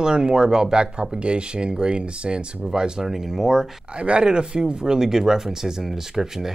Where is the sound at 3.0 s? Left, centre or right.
Centre.